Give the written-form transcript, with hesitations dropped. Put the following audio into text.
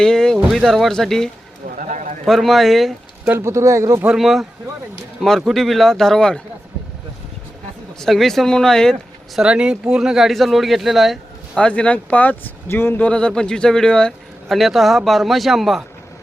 हे हुबळी धारवाडसाठी फर्म आहे, Kalpataru agro firm, मारकुटी villa, Dharwad. Sangameshwar म्हणून आहेत. सरांनी पूर्ण गाडीचा लोड घेतलेला आहे. आज दिनांक 5 जून 2025चा व्हिडिओ आहे आणि आता हा बारमाशी आंबा.